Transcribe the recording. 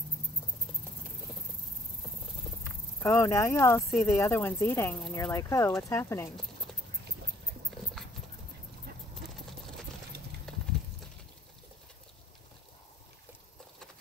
Oh, now you all see the other ones eating and you're like, oh, what's happening?